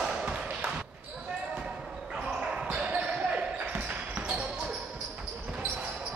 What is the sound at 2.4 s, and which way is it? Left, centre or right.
Basketball bounce, centre.